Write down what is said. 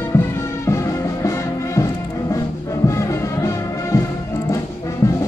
(no speech)